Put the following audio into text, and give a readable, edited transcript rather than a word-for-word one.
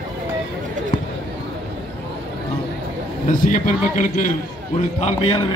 ரசிக பெருமக்களுக்கு ஒரு தாழ்மையான.